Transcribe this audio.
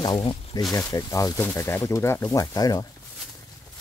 Đâu đi ra chung kẹo kẹo của chú đó, đúng rồi, tới nữa.